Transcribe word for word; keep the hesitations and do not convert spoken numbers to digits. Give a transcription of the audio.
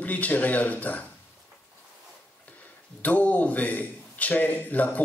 Semplice realtà. Dove c'è la